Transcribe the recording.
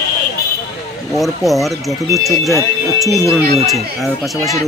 পরপর যতদূর চোখ যায় প্রচুর হরিণ রয়েছে, আর পাশাপাশি।